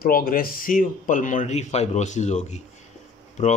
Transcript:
Progressive pulmonary fibrosis होगी।